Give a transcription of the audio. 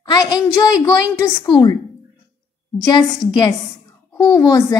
I enjoy going to school. Just guess who was the